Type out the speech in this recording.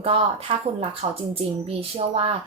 ก็ถ้าคุณรักเขาจริงๆบีเชื่อว่า